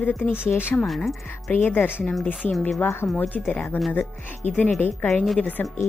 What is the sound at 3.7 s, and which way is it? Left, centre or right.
Speech, left.